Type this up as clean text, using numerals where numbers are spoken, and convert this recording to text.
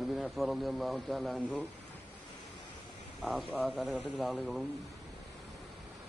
Bin Affan റളിയല്ലാഹു തആല അൻഹു ആ കാലഘട്ടത്തിലെ ആളുകളും.